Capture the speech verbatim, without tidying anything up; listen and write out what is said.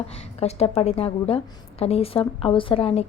కష్టపడినా కూడా కనీసం అవసరానికి.